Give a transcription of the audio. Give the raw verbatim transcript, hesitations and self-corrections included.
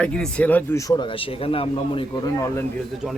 পাইকারি সেল হয় দুইশো টাকা, সেখানে আমরা মনে করেন অনলাইন ভিউজদের জন্য।